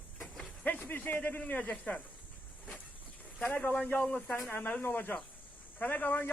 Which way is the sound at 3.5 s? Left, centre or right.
Left.